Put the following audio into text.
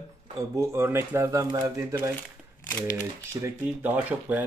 Bu örneklerden verdiğinde ben çilekliyi daha çok beğendim.